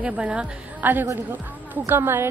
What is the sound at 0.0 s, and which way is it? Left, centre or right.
Speech, centre.